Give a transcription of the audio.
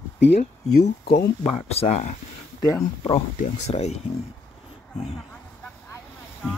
ពាលយូគោមបាតផ្សារទាំងប្រុសទាំងស្រី។